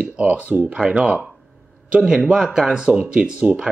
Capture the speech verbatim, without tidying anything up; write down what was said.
ออกสู่ภายนอก จนเห็นว่าการส่งจิตสู่ภาย